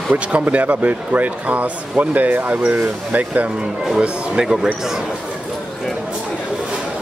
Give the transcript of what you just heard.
Which company ever built great cars? One day I will make them with Lego bricks.